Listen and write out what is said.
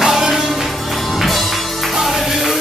Hallelujah. Hallelujah.